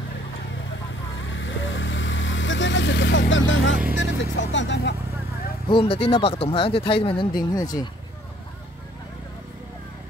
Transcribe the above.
Hum ta tina bak tum ha, te thai mei nunc ding hina chi.